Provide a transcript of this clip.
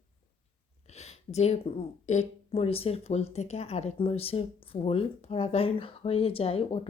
যে এক মরিচের ফুল থেকে আরেক মরিচের ফুল পরাগায়ন হয়ে যায়।